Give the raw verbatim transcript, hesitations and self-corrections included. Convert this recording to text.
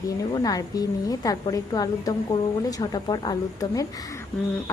নেবো, নাবিয়ে নিয়ে তারপরে একটু আলুর দম করবো বলে ঝটাপট আলুর দমের।